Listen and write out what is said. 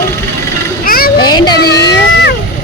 ఏంటది?